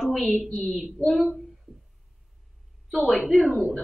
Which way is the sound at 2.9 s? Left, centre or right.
Centre.